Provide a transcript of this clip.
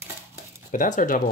But that's our double.